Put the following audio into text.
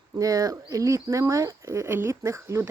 елітних людей.